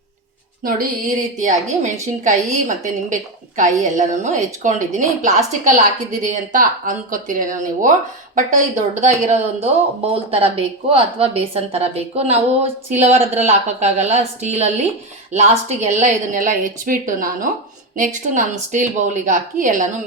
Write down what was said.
ನೋಡಿ, ಈ ರೀತಿಯಾಗಿ ಮೆಣಸಿನ್ಕಾಯಿ ಮತ್ತು ನಿಂಬೆಕಾಯಿ ಎಲ್ಲನೂ ಹೆಚ್ಕೊಂಡಿದ್ದೀನಿ. ಪ್ಲಾಸ್ಟಿಕಲ್ಲಿ ಹಾಕಿದ್ದೀರಿ ಅಂತ ಅಂದ್ಕೋತೀರೇನೋ ನೀವು, ಬಟ್ ಈ ದೊಡ್ಡದಾಗಿರೋದೊಂದು ಬೌಲ್ ಥರ ಬೇಕು ಅಥವಾ ಬೇಸನ್ ಥರ ಬೇಕು. ನಾವು ಸಿಲ್ವರ್ ಅದ್ರಲ್ಲಿ ಹಾಕೋಕ್ಕಾಗಲ್ಲ, ಸ್ಟೀಲಲ್ಲಿ. ಲಾಸ್ಟಿಗೆಲ್ಲ ಇದನ್ನೆಲ್ಲ ಹೆಚ್ಚಿಬಿಟ್ಟು ನಾನು ನೆಕ್ಸ್ಟು ಸ್ಟೀಲ್ ಬೌಲಿಗೆ ಹಾಕಿ ಎಲ್ಲನೂ.